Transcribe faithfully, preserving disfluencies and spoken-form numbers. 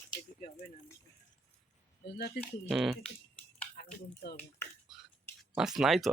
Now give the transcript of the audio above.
এদিকে হবে না, বুঝলা কিছু? হুম। আরো গুনতে হবে। মাছ নাই তো।